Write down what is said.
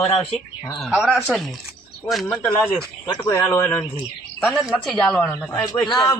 ખવડાવશે. ખવડાવશે જ નહીં. કોણ મને તો લાગે કટકો હાલવાનો નથી. તને જ નથી જ હાલવાનો નથી. આ ભાઈ. ના.